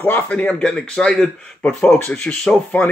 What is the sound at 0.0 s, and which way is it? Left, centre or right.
Speech, left.